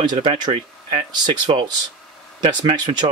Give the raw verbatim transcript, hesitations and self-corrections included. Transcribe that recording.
Into the battery at six volts. That's maximum charge.